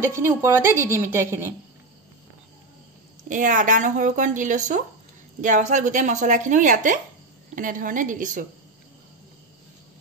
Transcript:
গোটেইখিনি ওপৰতে দি দিম। এতিয়া এইখিনি এয়া আদা নহৰুকণ দি লৈছোঁ। দিয়াৰ পাছত গোটেই মছলাখিনিও ইয়াতে এনেধৰণে দি দিছোঁ।